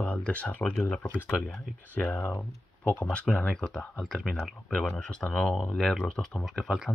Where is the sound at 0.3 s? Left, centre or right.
Left.